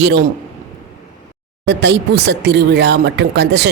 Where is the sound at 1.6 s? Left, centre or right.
Right.